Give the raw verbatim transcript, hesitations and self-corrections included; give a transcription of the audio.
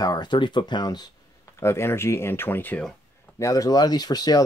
Power, thirty foot-pounds of energy and twenty-two. Now there's a lot of these for sale.